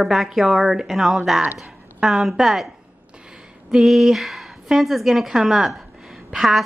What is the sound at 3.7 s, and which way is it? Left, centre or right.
A woman's voice, centre.